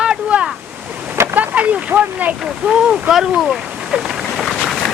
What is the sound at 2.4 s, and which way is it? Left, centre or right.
Speech, centre.